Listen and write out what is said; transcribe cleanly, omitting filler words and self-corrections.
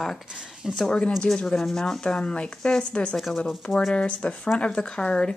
And so what we're going to do is we're going to mount them like this. There's like a little border. So the front of the card.